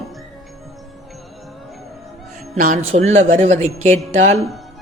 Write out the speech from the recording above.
நான் சொல்ல வருவதை கேட்டால்.